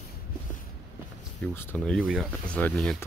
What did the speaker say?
И установил я задние.